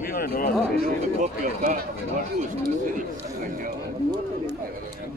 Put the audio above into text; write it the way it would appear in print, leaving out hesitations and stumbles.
Popio.